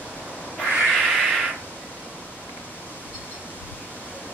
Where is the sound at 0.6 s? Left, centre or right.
Centre.